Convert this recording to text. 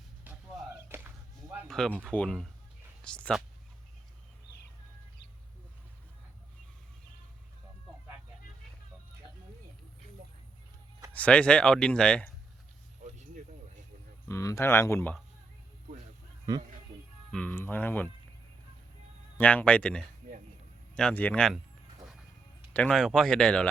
เพิ่มพูนทรัพย์ ใส่เอาดินใส่ เอาดินอยู่ข้างหลังคุณครับ ทางหลังคุณบ่ พูดครับ หืม ทางคุณ ทางคุณย่างไปติเนี่ย เนี่ย ย่ามสิเฮ็ดงานจักหน่อยก็พอเฮ็ดได้แล้วล่ะ